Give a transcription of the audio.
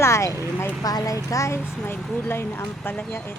May palay guys, may gulay na ampalaya.